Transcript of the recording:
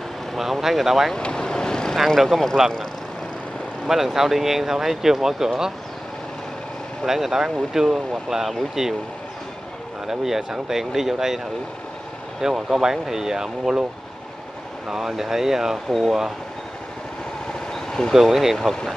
Mà không thấy người ta bán. Ăn được có một lần à. Mấy lần sau đi ngang sao thấy chưa mở cửa. Có lẽ người ta bán buổi trưa hoặc là buổi chiều. Để bây giờ sẵn tiện đi vô đây thử. Nếu mà có bán thì mua luôn. Đó, thì thấy khu chung cư Nguyễn Thiện Thuật nè.